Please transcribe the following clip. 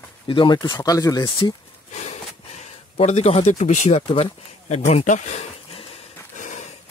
যদি আমরা একটু সকালে চলে এসেছি, পরের দিকে হয়তো একটু বেশি লাগতে পারে, 1 ঘন্টা।